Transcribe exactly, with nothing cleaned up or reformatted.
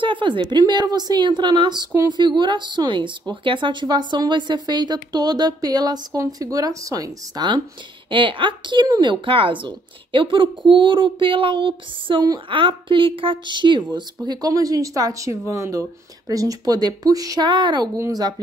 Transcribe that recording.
Você vai fazer? Primeiro você entra nas configurações, porque essa ativação vai ser feita toda pelas configurações, tá? É, aqui no meu caso, eu procuro pela opção aplicativos, porque como a gente tá ativando pra gente poder puxar alguns aplicativos,